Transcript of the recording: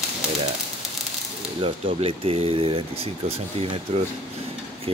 Era los doblete de 25 centímetros.